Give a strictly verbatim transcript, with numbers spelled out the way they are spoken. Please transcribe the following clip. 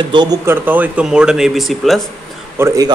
दो बुक करता हूँ, एक तो modern A B C plus और एक।